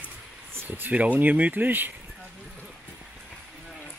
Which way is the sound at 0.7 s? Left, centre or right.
Right.